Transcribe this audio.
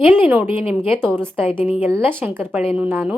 ಇಲ್ಲಿ ನೋಡಿ, ನಿಮಗೆ ತೋರಿಸ್ತಾ ಇದ್ದೀನಿ. ಎಲ್ಲ ಶಂಕರಪಾಳೆನೂ ನಾನು.